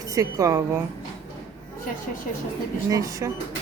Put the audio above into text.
Цікаво. Щас, щас, щас, щас, не пішла. Не що?